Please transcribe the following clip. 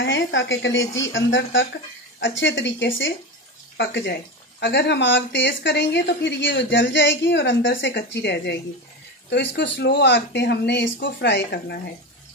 है ताकि कलेजी अंदर तक अच्छे तरीके से पक जाए। अगर हम आग तेज़ करेंगे तो फिर ये जल जाएगी और अंदर से कच्ची रह जाएगी। तो इसको स्लो आग पे हमने इसको फ्राई करना है।